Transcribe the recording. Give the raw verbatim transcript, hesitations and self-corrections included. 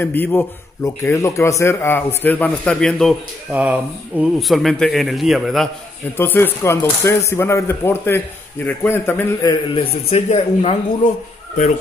En vivo, lo que es lo que va a ser, uh, ustedes van a estar viendo uh, usualmente en el día, ¿verdad? Entonces, cuando ustedes si van a ver deporte, y recuerden también eh, les enseña un ángulo, pero.